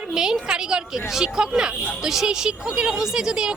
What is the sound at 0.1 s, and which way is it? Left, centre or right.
Speech, centre.